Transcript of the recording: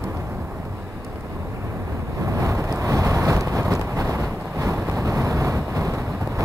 (no speech)